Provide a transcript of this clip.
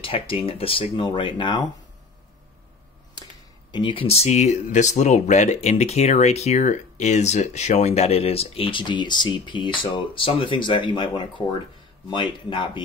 Detecting the signal right now. And you can see this little red indicator right here is showing that it is HDCP. So some of the things that you might want to record might not be